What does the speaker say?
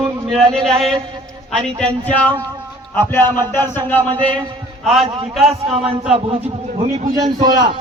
मिळालेले आहेत आणि त्यांच्या आपल्या मतदारसंघामध्ये आज विकास कामांचा भूमिपूजन सोहळा.